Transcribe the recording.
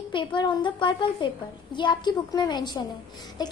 Paper on the purple paper, ये आपकी book में मेंशन है।